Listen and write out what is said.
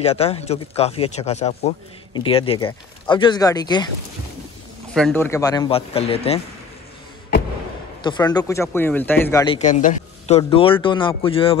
जाता है, जो कि काफ़ी अच्छा खासा आपको इंटीरियर देगा। अब जो इस गाड़ी के फ्रंट डोर के बारे में बात कर लेते हैं, तो फ्रंट डोर कुछ आपको ये मिलता है इस गाड़ी के अंदर। तो डुअल टोन आपको जो है।